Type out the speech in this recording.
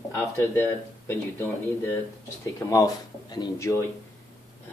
After that, when you don't need it, just take them off and enjoy.